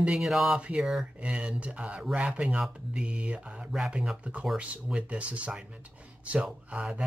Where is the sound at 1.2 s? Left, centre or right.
Centre.